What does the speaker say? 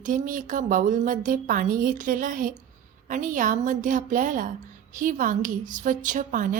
इथे मी एका बाउलमध्ये पाणी घेतलेलं आहे आणि यामध्ये आपल्याला ही वांगी स्वच्छ पाण्यात.